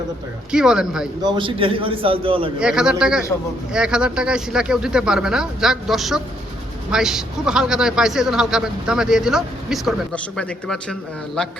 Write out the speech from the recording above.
1000 টাকা। কি বলেন ভাই? কিন্তু অবশ্যই ডেলিভারি চার্জ দেওয়া লাগবে। 1000 টাকা, সম্ভব না। 1000 টাকায় শিলা কেউ দিতে পারবে না। যাক দর্শক ভাই খুব হালকা দামে পাইছে, এই জন্য হালকা দামে দিয়ে দিল, মিস করবেন। দর্শক ভাই দেখতে পাচ্ছেন লাখ।